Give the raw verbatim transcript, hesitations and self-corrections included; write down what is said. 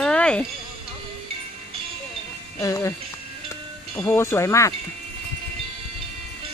ย เออ โอ้โห สวยมาก